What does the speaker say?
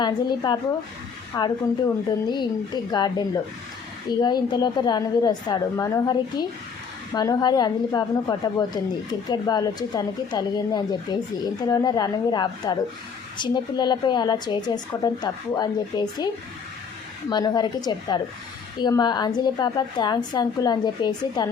అంజలి పాప ఆడుకుంటూ ఉంటుంది ఇంటి గార్డెన్లో. ఇక ఇంతలోపు రణవీర్ వస్తాడు. మనోహరి అంజలి పాపను కొట్టబోతుంది. క్రికెట్ బాల్ వచ్చి తనకి తగిలింది అని చెప్పేసి. ఇంతలోనే రణవీర్ ఆపుతాడు. చిన్నపిల్లలపై అలా చేసుకోవటం తప్పు అని చెప్పేసి మనోహరికి చెప్తాడు. ఇక మా అంజలి పాప thanks uncle అని చెప్పేసి తన.